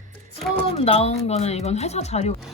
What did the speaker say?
처음 나온 거는 이건 회사 자료.